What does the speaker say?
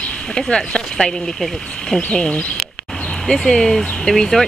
I guess that's so exciting because it's contained. This is the resort.